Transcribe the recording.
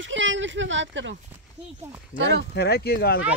इसकी लैंग्वेज में बात करो। ठीक है। करो। سرائیکی ڳالھ کر۔